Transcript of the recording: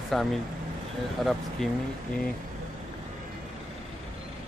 Arabskimi i.